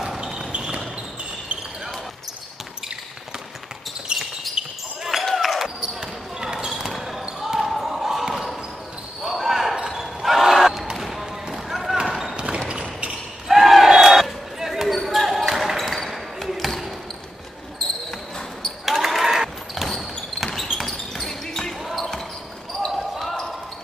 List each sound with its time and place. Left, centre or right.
0.2 s basketball bounce: centre
0.5 s basketball bounce: right
4.1 s basketball bounce: centre
5.2 s basketball bounce: centre
5.6 s basketball bounce: centre
7.1 s a sound: centre
7.7 s basketball bounce: centre
9.9 s crowd: centre
11.0 s basketball bounce: centre
12.4 s a sound: right
13.5 s basketball bounce: centre
18.9 s basketball bounce: centre
23.1 s basketball bounce: centre